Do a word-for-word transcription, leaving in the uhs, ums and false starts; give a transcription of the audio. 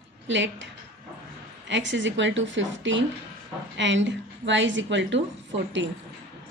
Let x is equal to fifteen and y is equal to fourteen.